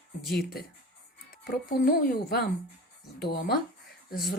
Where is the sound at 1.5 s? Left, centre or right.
Left.